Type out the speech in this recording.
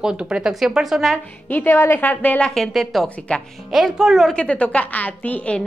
Con tu protección personal y te va a alejar de la gente tóxica. El color que te toca a ti en